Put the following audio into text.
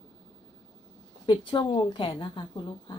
ปิดช่วงวงแขนนะคะ คุณลูกค้า